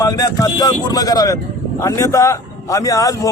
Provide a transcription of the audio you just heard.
मागण्या तात्काळ पूर्ण कराव्यात, अन्यथा आम्ही आज.